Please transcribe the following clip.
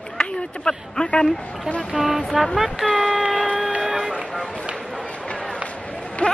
Ayo cepet makan. Kita makan. Selamat makan.